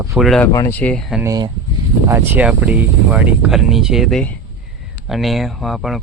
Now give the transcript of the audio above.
ફૂલડા પણ છે અને આ છે આપણી વાડી ઘરની છે તે. અને આ પણ.